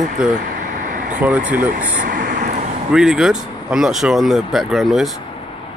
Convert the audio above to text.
The quality looks really good. I'm not sure on the background noise.